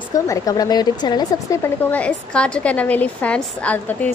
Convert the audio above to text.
மறக்காம நம்ம யூடியூப் சேனலை சப்ஸ்கிரைப் பண்ணிக்கோங்க. எஸ், காற்றுக்கென்ன வேலி ஃபேன்ஸ் அதை பற்றி.